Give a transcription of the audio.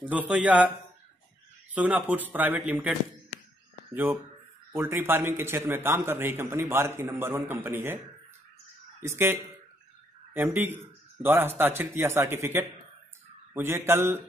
दोस्तों, यह सुगना foods private limited जो पोल्ट्री फार्मिंग के क्षेत्र में काम कर रही कंपनी, भारत की नंबर 1 कंपनी है। इसके एमडी द्वारा हस्ताक्षरित यह सर्टिफिकेट मुझे कल